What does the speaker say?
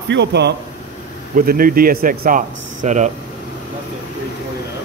Fuel pump with the new DSX Ox set up. That's the 320.